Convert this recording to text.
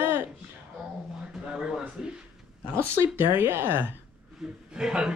Oh my God. Where you want to sleep? I'll sleep there, yeah.